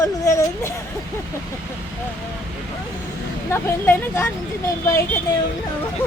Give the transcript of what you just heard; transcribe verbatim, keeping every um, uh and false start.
నా పెళ్ళైన కాడ నుంచి మేము బయటనే ఉన్నాము.